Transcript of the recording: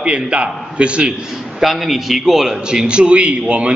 变大，就是刚刚你提过了，请注意我们。